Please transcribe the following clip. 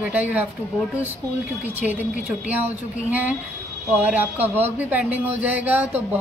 बेटा you have to go to school, क्योंकि 6 दिन की छुट्टियां हो चुकी हैं और आपका वर्क भी पेंडिंग हो जाएगा। तो।